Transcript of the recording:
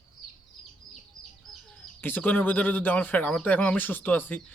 কিছুক্ষণের ভিতরে যদি আমার তো এখন আমি সুস্থ আছি।